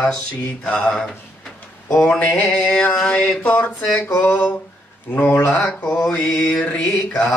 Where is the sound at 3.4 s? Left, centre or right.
Left.